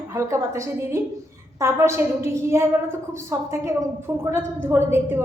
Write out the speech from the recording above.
হালকা বাতাসে দিয়ে দিই। তারপর সে রুটি কী হয় বলো তো, খুব সফট থাকে এবং ফুলকোটা তুমি ধরে দেখতে পাবে।